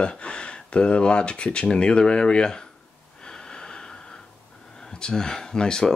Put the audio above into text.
The larger kitchen in the other area. It's a nice little